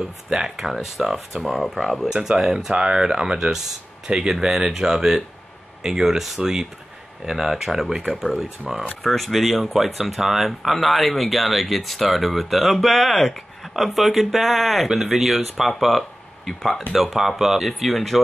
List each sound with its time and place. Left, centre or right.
0.0 s speech: centre
0.6 s speech: centre
1.8 s speech: centre
2.1 s speech: centre
16.9 s speech: centre